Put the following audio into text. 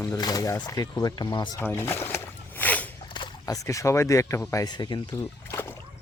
সুন্দর জায়গা। আজকে খুব একটা মাছ হয়নি, আজকে সবাই দুই একটা পাইছে, কিন্তু।